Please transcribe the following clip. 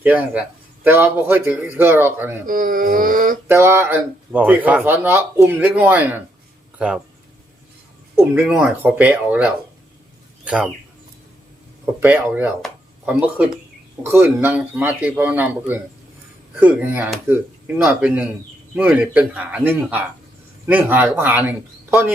เขียนจั่งซั้นแต่ว่าบ่เคยถืกเทื่อหรอกอันนี้ แต่ว่าอัน บอกให้ฟัง ที่เขาฝันว่าอุ้มเด็กน้อยนั่น ครับ อุ้มเด็กน้อย เขาแปลออกแล้ว ครับ เขาแปลออกแล้ว ข้อยเมื่อคืนนั่งสมาธิภาวนาเมื่อคืน คือง่ายๆ คือเด็กน้อยเป็นหนึ่ง มือนี่เป็นห้า หนึ่งห้า หนึ่งห้ากับ 51 เท่านี้